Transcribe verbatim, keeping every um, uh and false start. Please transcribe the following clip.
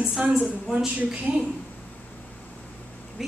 And sons of the one true King. We